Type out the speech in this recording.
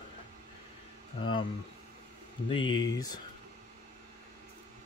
These.